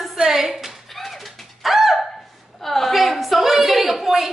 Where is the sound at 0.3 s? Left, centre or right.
Centre.